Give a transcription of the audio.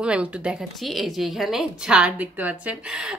আমি একটু দেখাচ্ছি, এই যে এখানে জার দেখতে পাচ্ছেন।